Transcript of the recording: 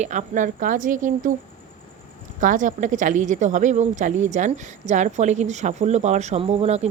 আপনার কাজে কিন্তু কাজ আপনাকে চালিয়ে যেতে হবে এবং চালিয়ে যান, যার ফলে কিন্তু সাফল্য পাওয়ার সম্ভাবনা।